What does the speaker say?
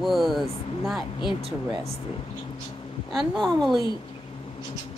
Was not interested. Now, normally,